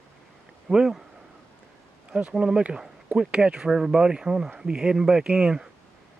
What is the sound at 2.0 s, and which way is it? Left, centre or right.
Insect, centre.